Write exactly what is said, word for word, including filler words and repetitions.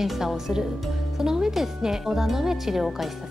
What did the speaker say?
査をする、その上でですね、相談の上治療を開始させ